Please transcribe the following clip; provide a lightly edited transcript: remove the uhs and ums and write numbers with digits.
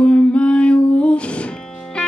My wolf.